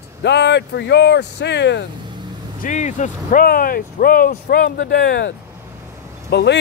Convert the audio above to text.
died for your sin. Jesus Christ rose from the dead. Believe.